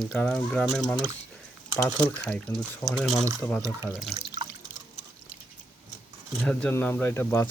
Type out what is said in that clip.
কারণ গ্রামের মানুষ পাথর খায়, কিন্তু শহরের মানুষ তো পাথর খাবে না। যার জন্য আমরা এটা।